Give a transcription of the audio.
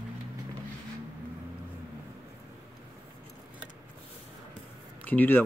Can you do that?